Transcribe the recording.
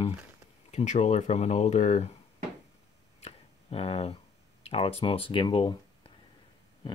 Controller from an older Alexmos gimbal.